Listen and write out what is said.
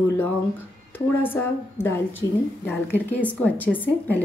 लौंग, थोड़ा सा दालचीनी डाल करके इसको अच्छे से पहले।